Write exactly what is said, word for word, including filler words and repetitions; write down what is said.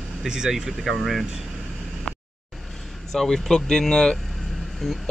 This is how you flip the camera around. So we've plugged in the